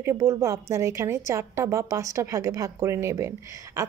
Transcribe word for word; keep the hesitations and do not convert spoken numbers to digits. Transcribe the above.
বলবো আপনারা এখানে চারটা বা পাঁচটা ভাগে ভাগ করে নেবেন। আর